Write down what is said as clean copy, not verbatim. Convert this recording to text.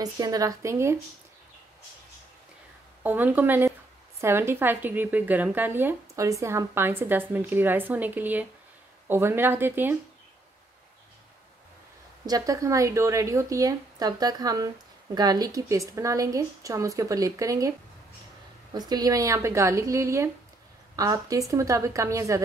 इसके अंदर रख देंगे। ओवन को मैंने 75 डिग्री पे गर्म कर लिया है और इसे हम 5 से 10 मिनट के लिए राइस होने के लिए ओवन में रख देते हैं। जब तक हमारी डो रेडी होती है तब तक हम गार्लिक की पेस्ट बना लेंगे जो हम उसके ऊपर लेप करेंगे। उसके लिए मैंने यहाँ पे गार्लिक ले लिया है। आप टेस्ट के मुताबिक कम या ज़्यादा।